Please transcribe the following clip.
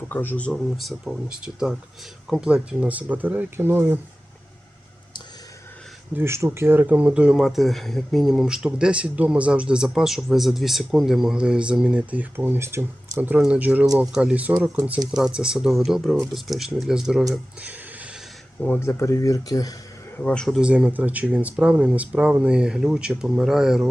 Покажу зовні все повністю. Так, в комплекті у нас батарейки нові. Дві штуки. Я рекомендую мати як мінімум штук 10 вдома, завжди запас, щоб ви за 2 секунди могли замінити їх повністю. Контрольне джерело калій 40, концентрація, садове добриво, безпечне для здоров'я. От, для перевірки вашого дозиметра, чи він справний, несправний, глюче, помирає.